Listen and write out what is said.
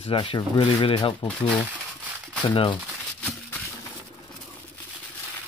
This is actually a really, really helpful tool to know.